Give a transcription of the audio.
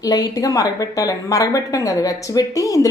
లైట్గా మరగబెట్టాలండి. మరగబెట్టడం కాదు, వెచ్చబెట్టి ఇందులో.